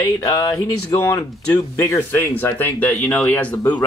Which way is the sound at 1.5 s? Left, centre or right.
Left.